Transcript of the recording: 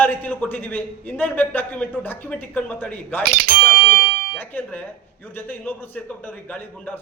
ರೀತಿಲೂ ಕೊಟ್ಟಿದ್ದೀವಿ. ಇನ್ನೇನ್ ಬೇಕು ಡಾಕ್ಯುಮೆಂಟು? ಡಾಕ್ಯುಮೆಂಟ್ ಇಟ್ಕೊಂಡು ಮಾತಾಡಿ. ಗಾಳಿ ಗುಂಡಾರ್ಸೋದು ಯಾಕೆಂದ್ರೆ ಇವ್ರ ಜೊತೆ ಇನ್ನೊಬ್ರು ಸೇರ್ಕೊಂಡ್ಬಿಟ್ಟವ್ರು ಈ ಗಾಳಿ ಗುಂಡಾರ್ಸೋದು.